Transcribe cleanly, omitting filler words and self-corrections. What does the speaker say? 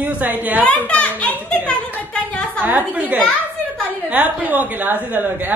ആയിട്ട് ആപ്പിൾ. എന്റെ തല വെക്കാൻ ഞാൻ സമ്മതിക്കില്ല. ലാസിന്റെ തല. ആപ്പിൾ ഓക്കെ, ലാസി തല ഓക്കെ.